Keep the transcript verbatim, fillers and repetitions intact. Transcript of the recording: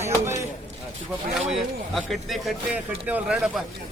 చెప్పప్ప యాభై. ఆ కట్టినే కట్టినే కట్టిన వాళ్ళు రాడప్ప.